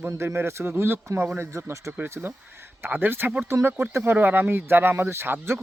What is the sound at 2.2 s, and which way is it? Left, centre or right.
Speech, right.